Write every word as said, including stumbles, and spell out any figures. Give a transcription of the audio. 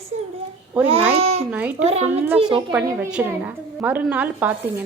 ஒரு night night ஃபுல்லாக choke பண்ணி வச்சுடுங்க. மறுநாள் பார்த்தீங்கன்னா.